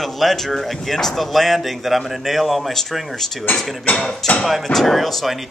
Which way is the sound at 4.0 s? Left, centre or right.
Centre.